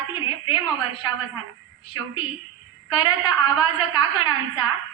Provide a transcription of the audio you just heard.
जातीने प्रेम वर्षाव झाला. शेवटी करत आवाज काकणांचा.